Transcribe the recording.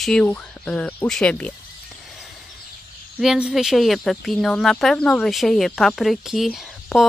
Sił u siebie. Więc wysieję pepino, na pewno wysieję papryki. Po